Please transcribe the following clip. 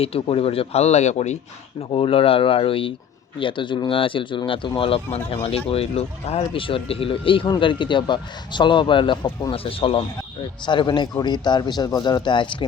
এইটো কৰিব দিছোঁ, ভাল লাগে কৰি। সৰু ল'ৰা আৰু ইয়াতে জোলঙা আছিল, জোলঙাটো মই অলপমান ধেমালি কৰিলোঁ। তাৰপিছত দেখিলোঁ এইখন গাড়ী কেতিয়াবা চলাব পাৰিলে সপোন আছে, চলাম। চাৰিওপিনে ঘূৰি তাৰপিছত বজাৰতে আইচক্ৰীম।